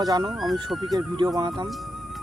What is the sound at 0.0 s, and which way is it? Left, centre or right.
Speech, centre.